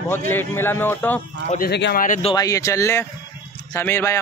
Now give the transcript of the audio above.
बहुत लेट मिला मैं ऑटो। और जैसे कि हमारे दो भाई ये चल रहे, समीर भाई।